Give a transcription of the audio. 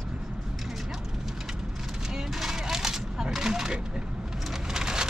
Here you go. And here are your items. Have a good day. Great.